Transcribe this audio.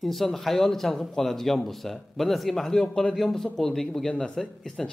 Inson xayoli chalg'ib qoladigan bo'lsa, bir narsaga mahliyo bo'lib qoladigan bo'lsa, qo'lidagi bo'lgan narsa esdan.